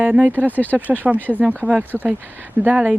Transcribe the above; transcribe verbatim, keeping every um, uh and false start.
No i teraz jeszcze przeszłam się z nią kawałek tutaj dalej.